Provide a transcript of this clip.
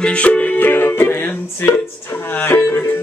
To shit your pants, it's time to